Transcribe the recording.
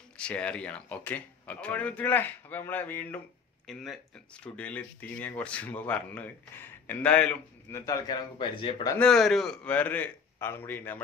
Share ചെയ്യണം. Okay okay മുത്തുകളെ, അപ്പോൾ നമ്മളെ വീണ്ടും ഇന്ന് സ്റ്റുഡിയോയിൽ എത്തി ഞാൻ കുറച്ച് മുമ്പ് പറഞ്ഞു. എന്തായാലും ഇന്നത്തെ ആൾക്കാരെ നമുക്ക് പരിചയപ്പെടാം. ഇന്ന് ഒരു വേറൊരു ആളും കൂടി ഉണ്ട്.